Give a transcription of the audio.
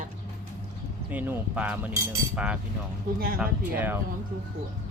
เมนูปลามื้อนี้หนึ่งปลาพี่น้อง กูย่าง ตำแจ่ว น้องชูขวด